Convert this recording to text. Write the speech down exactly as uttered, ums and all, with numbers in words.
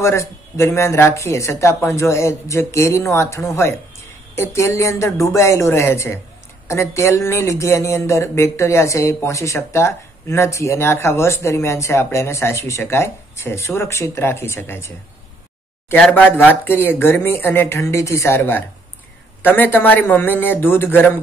વર્ષ દરમિયાન રાખીએ છતાં પણ જો એ જે કેરીનું આથણું હોય એ તેલની અંદર ડૂબાયેલું રહે છે અને તેલની લીધે એની અંદર બેક્ટેરિયા છે એ પહોંચી શકતા નથી અને આખા વર્ષ દરમિયાન છે આપણે એને સાચવી શકાય છે, સુરક્ષિત રાખી શકાય છે. ત્યારબાદ વાત કરીએ ગરમી અને ઠંડીથી સારવાર. તમે તમારી મમ્મીને દૂધ ગરમ